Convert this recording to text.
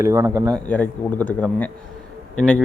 தெளிவான கன்று இறக்கி கொடுத்துட்ருக்குறோமுங்க. இன்றைக்கி.